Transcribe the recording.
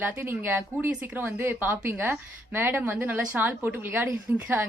எல்லாத்தையும் நீங்க கூடிய சீக்கிரம் வந்து பாப்பீங்க. மேடம் வந்து நல்லா ஷால் போட்டு விளையாடி நிற்கிறாங்க.